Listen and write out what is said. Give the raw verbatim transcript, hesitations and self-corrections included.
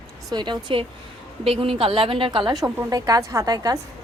So এটা হচ্ছে বেগুনি colour, lavender colour, সম্পূর্ণটাই কাজ, হাতায় কাজ।